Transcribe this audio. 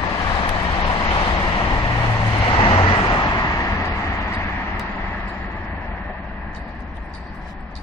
(no speech)